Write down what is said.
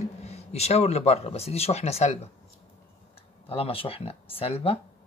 يشاور لبره، بس دي شحنة سالبة. طالما شحنة سالبة.